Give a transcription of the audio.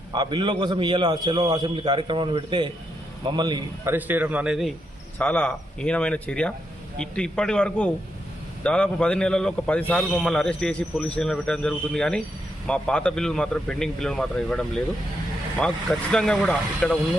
ఆ బిల్లుల కోసం ఇవాళ చలో అసెంబ్లీ కార్యక్రమాన్ని పెడితే మమ్మల్ని అరెస్ట్ చేయడం అనేది చాలా హీనమైన చర్య. ఇప్పటి వరకు దాదాపు 10 నెలల్లో ఒక 10 సార్లు మమ్మల్ని అరెస్ట్ చేసి పోలీస్ స్టేషన్లో పెట్టడం జరుగుతుంది. కానీ మా పాత బిల్లులు మాత్రం, పెండింగ్ బిల్లులు మాత్రం ఇవ్వడం లేదు. మాకు ఖచ్చితంగా కూడా ఇక్కడ ఉన్న.